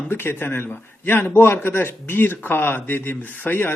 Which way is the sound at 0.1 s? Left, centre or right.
Left.